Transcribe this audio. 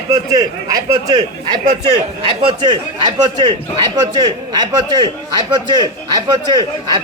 25, I 25, I 25, I 25, I 25, I 25, I 25, I 25, I.